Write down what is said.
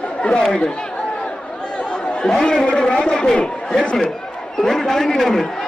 மதுரை மாவட்டம் ராதாபுரம் ஒரு dining table.